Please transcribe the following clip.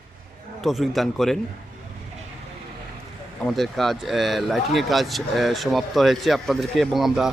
তৌফিক দান করেন। আমাদের কাজ লাইটিংয়ের কাজ সমাপ্ত হয়েছে আপনাদেরকে, এবং আমরা।